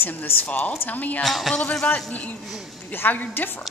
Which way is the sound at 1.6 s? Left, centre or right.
Centre.